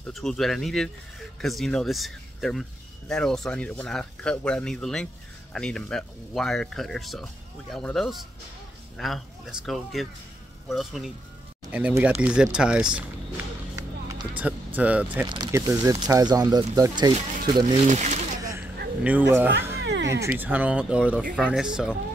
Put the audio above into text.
The tools that I needed, because you know this, they're metal, so I need it when I cut what I need the length, I need a wire cutter. So we got one of those. Now let's go get what else we need. And then we got these zip ties to get the zip ties on the duct tape to the new entry tunnel or the furnace. So.